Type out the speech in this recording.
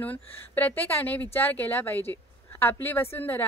म्हणून प्रत्येकाने विचार केला पाहिजे. आपली वसुंधरा.